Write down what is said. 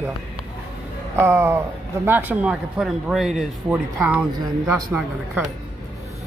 The maximum I could put in braid is 40 pounds, and that's not going to cut it.